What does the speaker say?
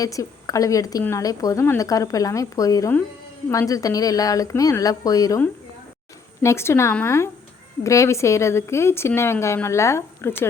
தேய்ச்சி கழுவி எடுத்திங்கனாலே போதும், அந்த கருப்பு எல்லாமே போயிடும். மஞ்சள் தண்ணியில் எல்லா அழுக்குமே நல்லா போயிடும். நெக்ஸ்ட்டு நாம் கிரேவி செய்கிறதுக்கு சின்ன வெங்காயம் நல்லா உரித்து.